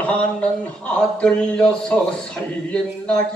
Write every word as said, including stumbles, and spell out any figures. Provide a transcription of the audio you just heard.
하는 아들 녀석 살림나기.